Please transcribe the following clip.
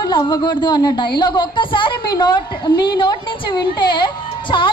అవ్వకూడదు అన్న డైలాగ్ ఒక్కసారి మీ నోట్ నుంచి వింటే చాలా.